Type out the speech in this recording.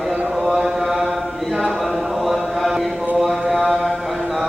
โร ca piyavaṇṇo ca dīpo ca.